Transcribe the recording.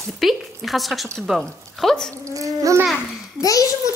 De piek, die gaat straks op de boom. Goed? Mama, deze moet.